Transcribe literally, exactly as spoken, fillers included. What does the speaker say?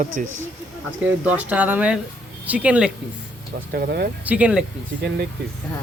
হচ্ছিস? আজকে দশ টাকা দামের chicken leg piece. দশ টাকা দামের chicken leg piece. Chicken leg piece. হ্যাঁ।